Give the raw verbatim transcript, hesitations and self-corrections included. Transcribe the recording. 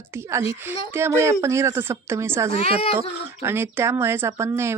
ती आली, त्यामुळे आपण ही रथसप्तमी साजरी करतो आणि त्यामुळेच आपण नैवेद्य.